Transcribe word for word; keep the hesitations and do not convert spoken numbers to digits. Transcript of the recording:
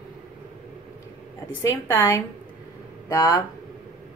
At the same time, the